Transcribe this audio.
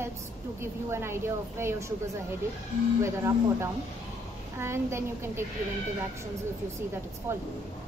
Helps to give you an idea of where your sugars are headed, whether up or down, and then you can take preventive actions if you see that it's falling.